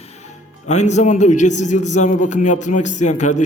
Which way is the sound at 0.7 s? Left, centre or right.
Left.